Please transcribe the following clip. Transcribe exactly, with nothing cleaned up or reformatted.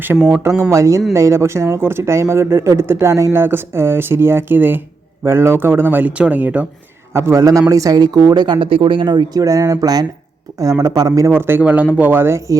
പക്ഷേ മോട്ടറങ്ങും വലിയുന്നുണ്ടായില്ല. പക്ഷേ നമ്മൾ കുറച്ച് ടൈമൊക്കെ എടുത്തിട്ടാണെങ്കിൽ അതൊക്കെ ശരിയാക്കിയതേ വെള്ളമൊക്കെ അവിടെ നിന്ന് വലിച്ചു തുടങ്ങി കേട്ടോ. അപ്പോൾ വെള്ളം നമ്മൾ ഈ സൈഡിൽ കൂടെ കണ്ടത്തിൽ കൂടെ ഇങ്ങനെ ഒഴുക്കി വിടാനാണ് പ്ലാൻ. നമ്മുടെ പറമ്പിന് പുറത്തേക്ക് വെള്ളമൊന്നും പോവാതെ ഈ.